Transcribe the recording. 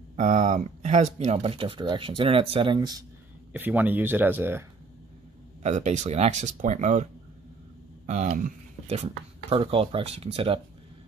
It has, you know, a bunch of different directions. Internet settings, if you want to use it as a basically an access point mode. Different protocol proxy you can set up.